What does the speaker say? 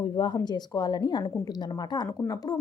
వివాహం చేసుకోవాలని అనుకుంటుందన్నమాట. అనుకున్నప్పుడు.